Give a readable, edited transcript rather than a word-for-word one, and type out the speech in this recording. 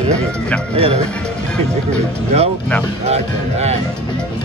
No. No? No. Okay, all right.